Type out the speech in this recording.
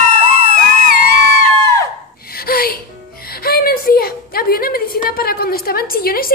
¡Ay! ¡Ay, Mencía! Había una medicina para cuando estaban chillones.